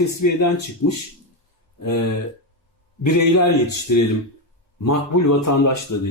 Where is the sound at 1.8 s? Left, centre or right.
Left.